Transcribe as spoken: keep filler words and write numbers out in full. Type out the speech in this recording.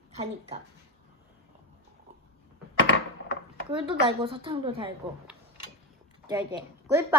다니까. 꿀도 달고 사탕도 달고. 자, 이제 꿀빵.